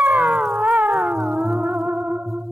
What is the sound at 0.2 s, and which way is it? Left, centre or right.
Howl, centre.